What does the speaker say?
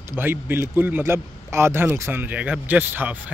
तो भाई बिल्कुल मतलब आधा नुकसान हो जाएगा, जस्ट हाफ।